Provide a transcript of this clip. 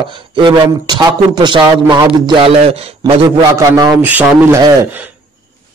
एवं ठाकुर प्रसाद महाविद्यालय मधेपुरा का नाम शामिल है।